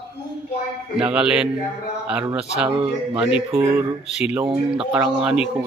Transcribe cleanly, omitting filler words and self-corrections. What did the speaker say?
Nagaland, Arunachal, Manipur, Shillong dakaranganiko.